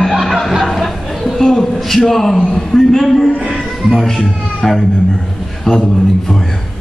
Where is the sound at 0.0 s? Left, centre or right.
Centre.